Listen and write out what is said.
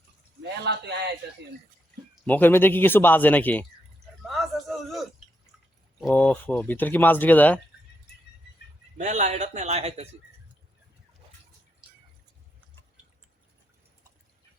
মেলা তুই আইতাছি। মুখের মধ্যে কি কিছু বাজে নাকি? মাছ আছে হুজুর। ও, ভিতরে কি মাছ ঢুকে যায়? মেলা এটা মেলা আইতাছি।